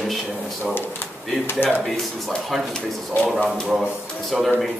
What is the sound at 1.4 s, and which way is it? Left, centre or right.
Speech, left.